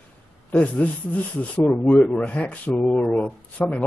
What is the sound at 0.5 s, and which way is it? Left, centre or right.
Speech, centre.